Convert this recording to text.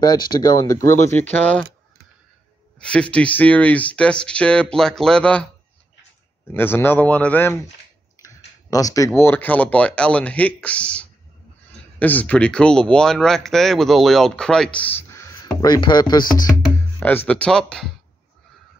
Badge to go in the grill of your car. 50 series desk chair, black leather. And there's another one of them. Nice big watercolour by Alan Hicks. This is pretty cool, the wine rack there with all the old crates repurposed as the top.